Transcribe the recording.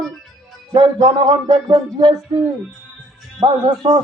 সেই জনগণ দেখবেন জিএসটি বা।